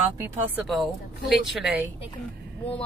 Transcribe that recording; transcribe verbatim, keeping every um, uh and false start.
Be possible. Literally. They can warm